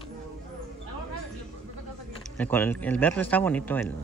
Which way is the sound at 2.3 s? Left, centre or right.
Centre.